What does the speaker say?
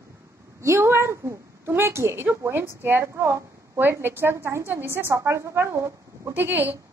You are who? ତୁମେ କିଏ? ଏଇ ଯୋଉ ପୋଏମ୍ ସ୍କେୟାରକ୍ରୋ ପୋଏଟ୍ ଲେଖିବାକୁ ଚାହିଁଛନ୍ତି, ସେ ସକାଳୁ ସକାଳୁ ଉଠିକି।